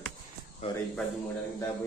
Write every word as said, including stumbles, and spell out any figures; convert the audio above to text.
ओरैबायदि मोजां दा।